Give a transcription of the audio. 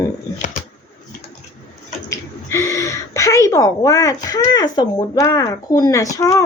ไพ่บอกว่าถ้าสมมุติว่าคุณนะชอบ